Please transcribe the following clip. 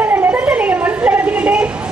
முதல்ல நீங்க மனசுல வச்சுக்கிட்டு.